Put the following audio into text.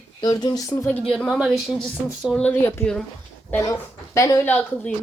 Dördüncü sınıfa gidiyorum ama beşinci sınıf soruları yapıyorum. Ben öyle akıllıyım.